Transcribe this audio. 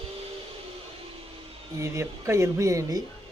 ఇది ఒక్క హెల్ప్ చేయండి.